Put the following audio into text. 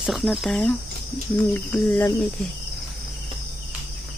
Pasok na tayo. Lamig eh.